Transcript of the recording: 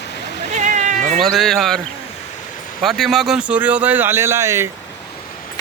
नर्मदे हर. पाठीमागून सूर्योदय झालेला आहे.